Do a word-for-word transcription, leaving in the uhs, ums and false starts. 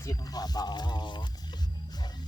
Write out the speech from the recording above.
ชีวิตของขอบอ